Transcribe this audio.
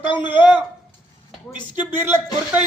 ఉన్నాయో విసికి బీర్ల కొరత.